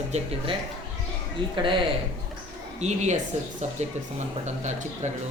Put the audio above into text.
Subject ಇದ್ದರೆ, ಈ ಕಡೆ EVS ಸಬ್ಜೆಕ್ಟಿಗೆ ಸಂಬಂಧಪಟ್ಟಂಥ ಚಿತ್ರಗಳು.